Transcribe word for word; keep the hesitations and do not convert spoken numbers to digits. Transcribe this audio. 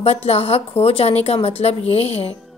मोहब्बत लाहक हो जाने का मतलब ये है।